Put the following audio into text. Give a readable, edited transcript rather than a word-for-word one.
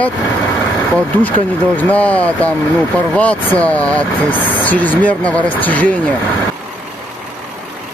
Подушка не должна там, ну, порваться от чрезмерного растяжения.